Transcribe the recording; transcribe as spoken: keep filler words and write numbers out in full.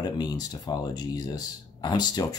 It means to follow Jesus. I'm still